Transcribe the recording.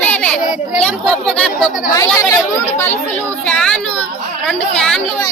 మూడు బల్బులు, ఫ్యాన్, రెండు ఫ్యాన్లు.